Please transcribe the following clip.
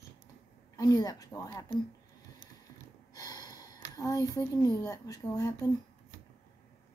I knew that was going to happen. I freaking knew that was going to happen.